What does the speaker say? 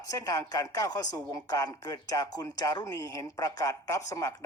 เส้นทางการก้าวเข้าสู่วงการเกิดจากคุณจารุณีเห็นประกาศรับสมัคร